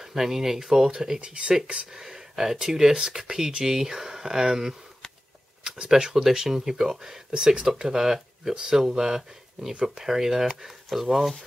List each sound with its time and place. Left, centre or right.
0.0 s speech: centre
1.2 s speech: right
1.9 s speech: centre
5.6 s a sound: centre
6.2 s speech: centre